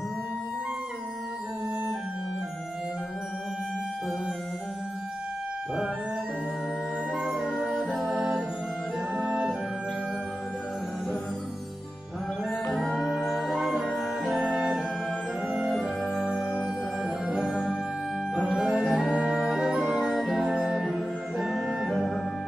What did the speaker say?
(no speech)